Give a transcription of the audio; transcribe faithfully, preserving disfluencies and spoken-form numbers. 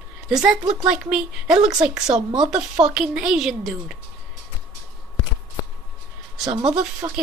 Does that look like me? That looks like some motherfucking Asian dude. Some motherfucking.